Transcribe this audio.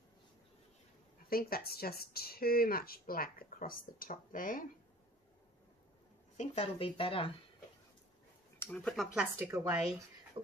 I think that's just too much black across the top there. I think that'll be better. I'm going to put my plastic away.